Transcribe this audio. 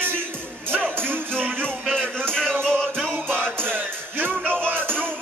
You do you, man, 'cause me, I'm gonna do my thing. You know I do.